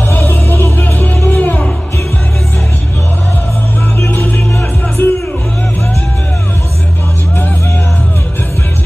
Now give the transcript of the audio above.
Todo mundo cantando! Tá lindo demais, Brasil!